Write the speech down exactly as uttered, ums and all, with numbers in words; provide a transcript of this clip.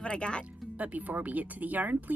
What I got, but before we get to the yarn, please.